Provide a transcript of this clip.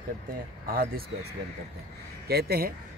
करते हैं, अहादीस को एक्सप्लेन करते हैं। कहते हैं।